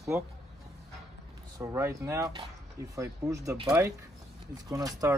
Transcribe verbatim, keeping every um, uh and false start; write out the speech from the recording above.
Clock. So right now, if I push the bike, it's gonna start.